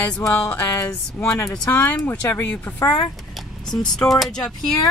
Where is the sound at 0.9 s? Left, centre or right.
Left.